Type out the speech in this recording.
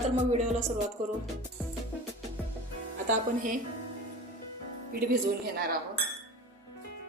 तर मग व्हिडिओला सुरुवात करू. आता आपण हे पीठ भिजवून घेणार आहोत.